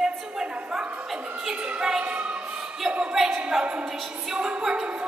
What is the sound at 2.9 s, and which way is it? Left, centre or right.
Speech, right.